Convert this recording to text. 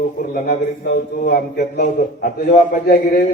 कुर्ला नागरीत लावतो, अमक्यात लावतो. आता तुझ्या बापाच्या गिरे.